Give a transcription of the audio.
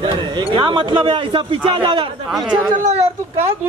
क्या मतलब है ऐसा? पीछे आ जाओ यार, पीछे चलना यार, तू कहाँ?